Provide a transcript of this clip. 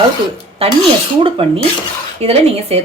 அளவுக்கு தண்ணியை சூடு பண்ணி இதில் நீங்கள் சேர்த்து.